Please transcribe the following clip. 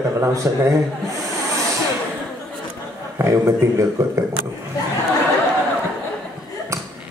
אבל לא משנה. היו מתים לרקוד כמונו.